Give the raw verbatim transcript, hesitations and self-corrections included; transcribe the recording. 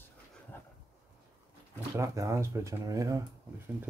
Look at that, guys, for a generator. What do you think of